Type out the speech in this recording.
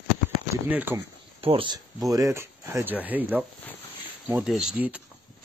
جبنا لكم porte بوراك، حاجة هايلة، موديل جديد.